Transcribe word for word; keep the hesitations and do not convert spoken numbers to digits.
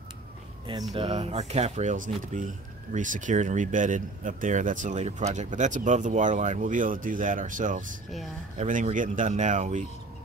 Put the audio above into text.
And uh, our cap rails need to be resecured and rebedded up there. That's a later project, but that's above the water line. We'll be able to do that ourselves. Yeah. Everything we're getting done now, we.